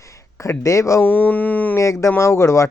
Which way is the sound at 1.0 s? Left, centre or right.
Left.